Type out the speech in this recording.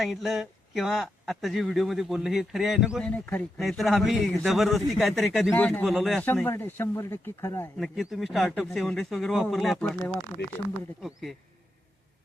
सांगितलं किंवा आता जे व्हिडिओमध्ये बोललं हे खरी आहे ना गोष्ट? नाही, खरी खरी. नाहीतर आम्ही जबरदस्ती काहीतरी एखादी गोष्ट बोलावलोय असं नाही. 100% खरं आहे. नक्की तुम्ही स्टार्टअप सेवन रेस वगैरे हो, वापरले? वापरले, वापरले, 100%. ओके.